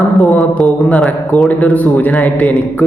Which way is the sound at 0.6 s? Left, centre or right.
Left.